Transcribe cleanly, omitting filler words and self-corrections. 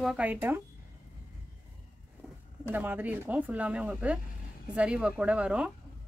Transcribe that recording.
Work item இந்த மாதிரி இருக்கும். ஃபுல்லாமே உங்களுக்கு ஜரி ஒர்க்கோட வரும்.